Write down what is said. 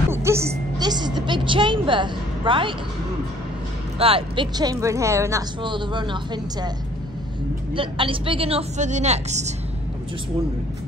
This is the big chamber, right? Right, big chamber in here, and that's for all the runoff, isn't it? Yeah. And it's big enough for the next. I'm just wondering.